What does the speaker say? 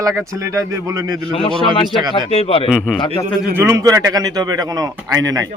এলাকার ছেলেটাই দিয়ে বলে নিয়ে দিল যে বড় ভাই 20 সমস্যা মানুষের টাকা দেন। থাকতেই পারে, তার কাছ থেকে যে জুলুম করে টাকা নিতে হবে এটা কোনো আইনে নাই।